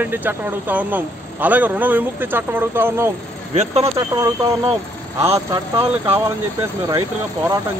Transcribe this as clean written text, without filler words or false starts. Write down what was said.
చట్టం అడుగుతా ఉన్నాం, అలాగే రుణ విముక్తి చట్టం అడుగుతా ఉన్నాం, విత్తన చట్టం అడుగుతా ఉన్నాం. ఆ చట్టాలు కావాలని చెప్పేసి మేము రైతులుగా పోరాటం.